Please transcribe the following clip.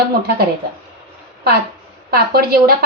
मोठा करायचा. पापड जेवढा.